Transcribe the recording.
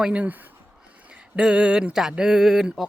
อยหนึ่ง เดินจ้ะเดินออก